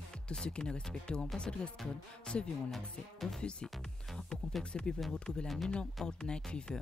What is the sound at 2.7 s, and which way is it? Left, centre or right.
Speech, centre.